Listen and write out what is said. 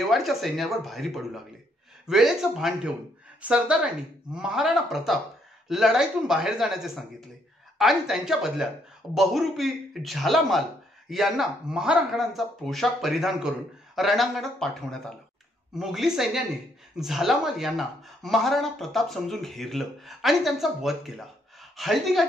मेवाडच्या सैन्यावर भारी पडू लागले. वेळेचं भान ठेवून सरदारांनी महाराणा प्रताप लढाईतून बाहेर जाण्याचे सांगितले आणि त्यांच्या बदल्यात बहुरूपी झालामल यांना महाराणांचा पोशाख परिधान करून रणांगणात पाठवण्यात आलं. मुघली सैन्याने झालामाल यांना महाराणा प्रताप समजून घेरलं आणि त्यांचा वध केला. हल्दीघाटी.